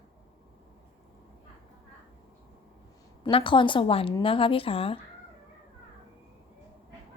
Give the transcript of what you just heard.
นครสวรรค์นะคะพี่ขา